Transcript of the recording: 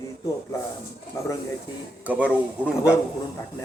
तो आपला औरंग्याची कबर उघडून कबर उघडून टाकण्यात.